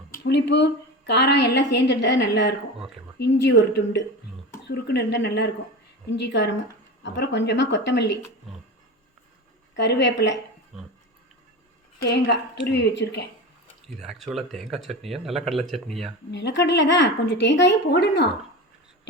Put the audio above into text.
புளிப்பு காரம் எல்லாம் சேர்ந்துருந்தா நல்லாயிருக்கும். ஓகேம்மா. இஞ்சி ஒரு துண்டு சுருக்குன்னு இருந்தால் நல்லாயிருக்கும் இஞ்சி காரமும். அப்புறம் கொஞ்சமாக கொத்தமல்லி, கருவேப்பிலை, தேங்காய் துருவி வச்சுருக்கேன். இது ஆக்சுவலாக தேங்காய் சட்னியா நிலக்கடலை சட்னியா? நிலக்கடலை தான், கொஞ்சம் தேங்காயும் போடணும்.